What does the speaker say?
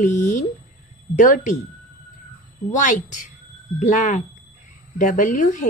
Clean, dirty, white, black, WH.